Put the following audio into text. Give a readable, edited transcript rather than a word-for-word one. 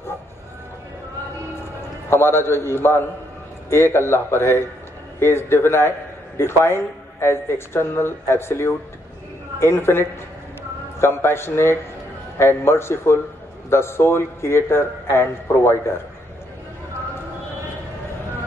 हमारा जो ईमान एक अल्लाह पर है, is defined as external, absolute, infinite, compassionate and merciful, the sole creator and provider.